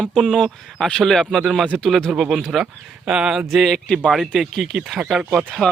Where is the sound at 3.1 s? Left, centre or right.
Centre.